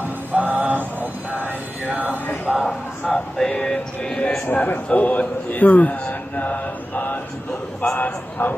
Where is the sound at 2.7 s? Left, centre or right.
Centre.